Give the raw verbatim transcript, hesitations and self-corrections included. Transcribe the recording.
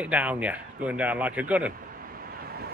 Down you, going down like a good one.